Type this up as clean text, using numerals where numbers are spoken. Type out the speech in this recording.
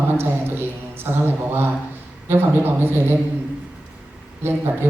มั่นใจในตัวเองสักเท่าไหร่เพราะว่าด้วยความที่เราไม่เคยเล่น เล่นแบบที่